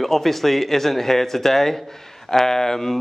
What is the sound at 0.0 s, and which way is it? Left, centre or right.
Speech, centre.